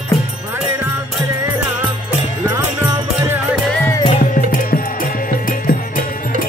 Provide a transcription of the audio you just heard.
Hare Ram, Hare Ram, Ram Ram, Hare Hare.